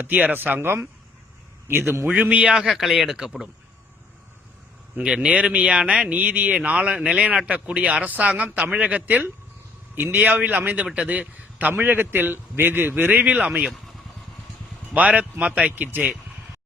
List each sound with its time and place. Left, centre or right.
0.0 s a man's voice: right
2.2 s speech: right; by 3.4 s centre
4.9 s a man's voice: centre; by 13.1 s right
13.1 s speech: right
14.9 s speech: right
15.7 s speech: right